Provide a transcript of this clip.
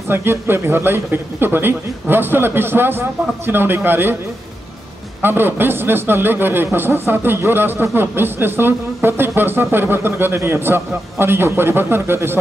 सङ्गीत प्रेमीहरूलाई व्यक्तित्व बनी राष्ट्रलाई विश्वासमा चिनाउने कार्य हाम्रो मिस नेसनलले गरिरहेको छ। साथै यो राष्ट्रको मिस नेसनल प्रत्येक वर्ष परिवर्तन गर्ने नियम छ अनि यो परिवर्तन गर्ने।